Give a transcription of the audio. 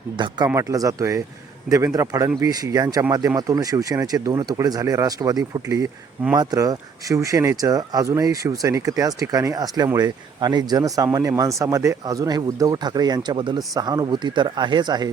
धक्का म्हटला जातोय. देवेंद्र फडणवीस यांच्या माध्यमातून शिवसेनेचे दोन तुकडे झाले, राष्ट्रवादी फुटली, मात्र शिवसेनेचं अजूनही शिवसैनिक त्याच ठिकाणी असल्यामुळे आणि जनसामान्य माणसामध्ये अजूनही उद्धव ठाकरे यांच्याबद्दल सहानुभूती तर आहेच आहे.